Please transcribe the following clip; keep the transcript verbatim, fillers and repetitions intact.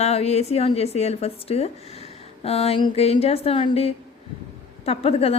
AC on చేసేయాలి first. ఇంకా ఏం చేస్తామండి, తప్పదు కదా.